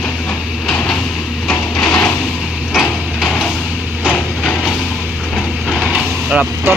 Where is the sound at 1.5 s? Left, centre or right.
Centre.